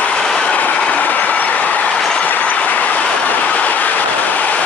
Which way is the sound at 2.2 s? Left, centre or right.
Left.